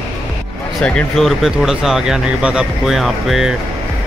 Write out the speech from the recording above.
Second floor पे थोड़ा सा आगे आने के बाद आपको यहाँ पे।